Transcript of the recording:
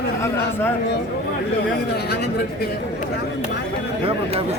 Anand Reddy.